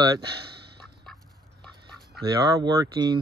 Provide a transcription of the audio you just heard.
But they are working.